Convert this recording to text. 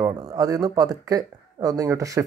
അതിൽ നിന്ന് പതുക്കെ ഒന്നിങ്ങോട്ട് ഷിഫ്റ്റ്.